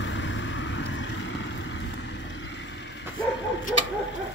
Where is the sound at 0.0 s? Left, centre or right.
Left.